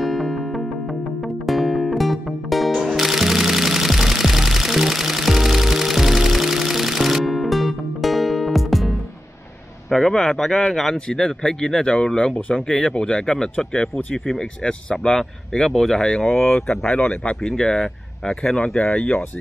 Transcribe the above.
嗱咁啊，大家眼前咧就睇見咧就兩部相機，一部就係今日出嘅 Fujifilm X-S10啦，另一部就係我近排攞嚟拍片嘅Canon 嘅 EOS。